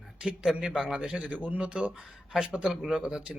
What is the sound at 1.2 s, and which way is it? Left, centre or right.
Speech, right.